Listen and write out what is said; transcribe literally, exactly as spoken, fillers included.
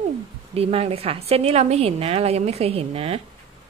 ดีมากเลยค่ะ เส้นนี้เราไม่เห็นนะ เรายังไม่เคยเห็นนะ